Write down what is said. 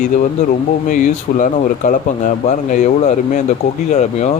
இது வந்து ரொம்பவுமே யூஸ்ஃபுல்லான ஒரு கலப்பைங்க. பாருங்கள் எவ்வளோ அருமையாக இந்த கொக்கி கலப்பையும்.